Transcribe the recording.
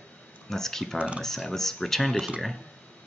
Let's keep on this side. Let's return to here.